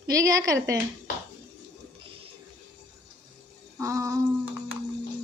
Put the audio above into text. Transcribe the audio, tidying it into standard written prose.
ये क्या करते हैं? हाँ।